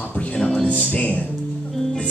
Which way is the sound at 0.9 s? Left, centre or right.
Left.